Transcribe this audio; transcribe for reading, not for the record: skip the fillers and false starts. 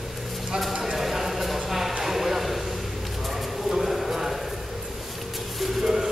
他。